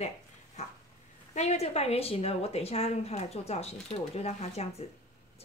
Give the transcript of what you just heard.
对，好，那因为这个半圆形呢，我等一下要用它来做造型，所以我就让它这样子。